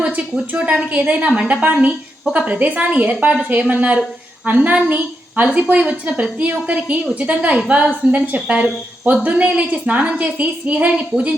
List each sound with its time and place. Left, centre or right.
0.5 s a woman's voice: centre
8.5 s a woman's voice: centre